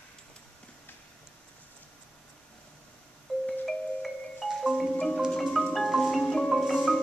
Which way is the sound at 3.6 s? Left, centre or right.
Centre.